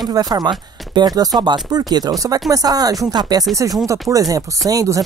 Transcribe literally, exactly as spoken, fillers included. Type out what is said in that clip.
Vai farmar perto da sua base. Por quê, tropa? Você vai começar a juntar peças aí, você junta, por exemplo, cem, duzentas.